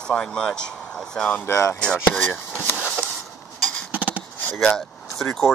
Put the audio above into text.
Find much. I found, here I'll show you. I got 3/4.